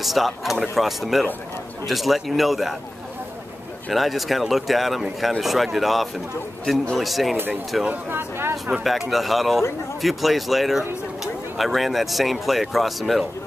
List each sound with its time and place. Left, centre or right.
0.0 s speech: centre
3.9 s speech: centre
7.9 s speech: right
8.7 s speech: centre